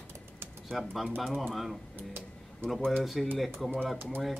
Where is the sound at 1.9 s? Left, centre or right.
Right.